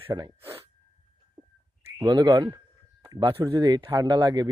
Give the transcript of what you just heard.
নাই। বন্ধুগণ, বাছুর যদি ঠান্ডা লাগে।